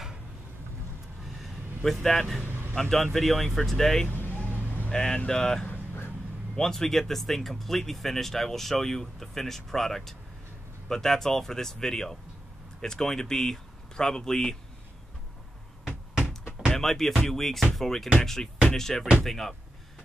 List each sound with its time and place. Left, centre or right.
1.4 s a sound: centre
2.4 s vehicle: right
2.7 s speech: centre
4.1 s vehicle: left
4.9 s speech: centre
16.7 s speech: centre